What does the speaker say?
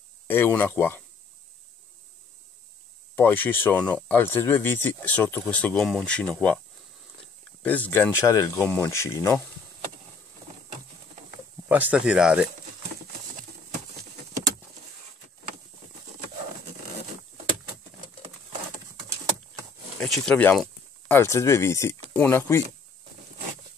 E una qua. Poi ci sono altre due viti sotto questo gommoncino qua. Per sganciare il gommoncino basta tirare. E ci troviamo altre due viti, una qui.